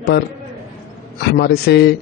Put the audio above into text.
पर हमारे से।